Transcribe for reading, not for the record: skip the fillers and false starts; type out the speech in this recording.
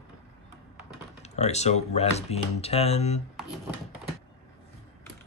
All right, so Raspbian 10.